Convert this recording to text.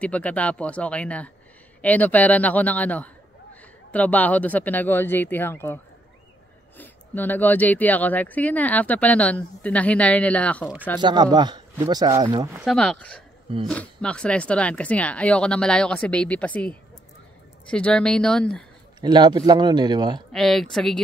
Pagkatapos, okay na. Eh, inoperan ako ng ano, trabaho do sa pinag-OJT-han ko. Nung nag-OJT ako, sabi ko, sige na, after pala nun, tinahinire nila ako. Sabi ko, Saan ka ba? Di ba sa ano? Sa Max. Max Restaurant. Kasi nga, ayoko na malayo kasi baby pa si Jermaine nun. Lapit lang nun eh, di ba? Eh, sa